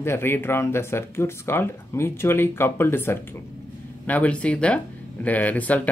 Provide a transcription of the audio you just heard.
The redrawn the circuit is called mutually coupled circuit. Now we'll see the resultant.